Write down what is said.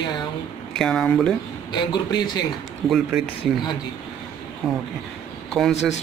आया हूँ। क्या नाम बोले? गुरप्रीत सिंह। गुलप्रीत सिंह। हाँ जी। ओके, कौन से?